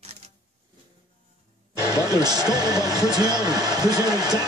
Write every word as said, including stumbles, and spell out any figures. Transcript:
Butler stolen by Prigioni. Prigioni down.